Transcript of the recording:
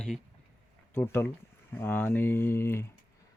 Total आणि.